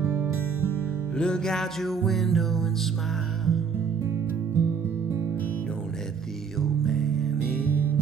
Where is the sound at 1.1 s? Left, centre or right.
Centre.